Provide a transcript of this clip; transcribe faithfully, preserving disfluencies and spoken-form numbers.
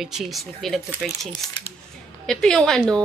Purchase, weekly nagpo-purchase. Ito yung ano,